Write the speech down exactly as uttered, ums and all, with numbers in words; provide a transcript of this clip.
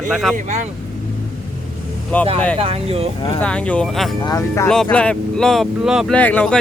นะครับ รอบแรก กลางอยู่ สร้างอยู่อ่ะ รอบแรกรอบรอบแรกเราก็